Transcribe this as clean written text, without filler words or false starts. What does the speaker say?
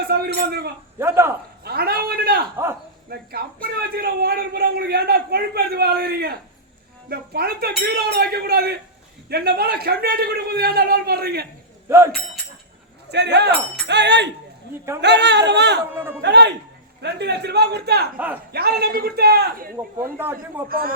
சௌகரியமா இருந்திருக்கும். ஏண்டா? ஆனா ஒண்ணுடா, இந்த கம்பெனி வச்சுக்கிற ஓனர் பூரா உங்களுக்கு ஏன்டா கொழுப்பு எடுத்து வாழுறீங்க? இந்த பணத்தை பீரோல வைக்க கூடாது. என்ன போல கம்யூனிட்டி கொடுக்குறது ஏன்டா லோன் போடுறீங்க? ஏய். சரி, ஏய் ஏய். நீ டேய், டேய், அத வா. டேய், 2 லட்சம் ரூபாய் கொடுத்தா யாரை நம்பி கொடுத்த? உங்க பொண்டாட்டி, உங்க அப்பா.